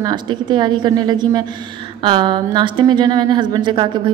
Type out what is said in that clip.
नाश्ते की तैयारी करने लगी मैं। नाश्ते में जो है ना मैंने हस्बैंड से कहा कि भाई।